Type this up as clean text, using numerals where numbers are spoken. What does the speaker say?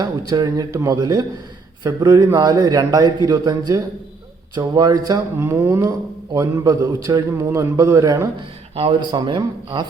ഉച്ച കഴിഞ്ഞിട്ട് മുതൽ ഫെബ്രുവരി 4, 2025 ചൊവ്വാഴ്ച 3:09, ഉച്ച കഴിഞ്ഞ് 3:09 വരെയാണ് ആ ഒരു സമയം. ആ.